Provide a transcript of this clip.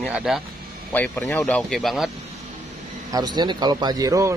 Ini ada wipernya udah oke banget. Harusnya nih kalau Pajero